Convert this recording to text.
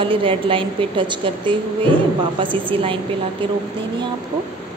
वाली red line पे touch करते हुए वापस इसी लाइन पे लाके रोक देनी है आपको।